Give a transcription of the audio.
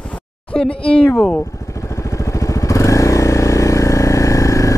Fucking evil.